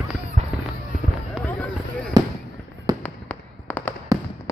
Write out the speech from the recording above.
There we go, spinning.